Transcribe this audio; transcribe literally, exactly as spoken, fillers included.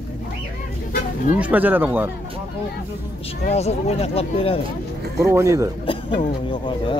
Nima ish bajaradi bular? Ishqilasiz o'ynaqlab beradi. Quruq o'ynaydi. Yuqorida.